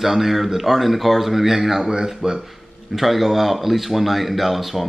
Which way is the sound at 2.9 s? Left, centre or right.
Centre.